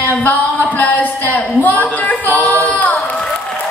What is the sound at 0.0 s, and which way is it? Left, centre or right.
Speech, left.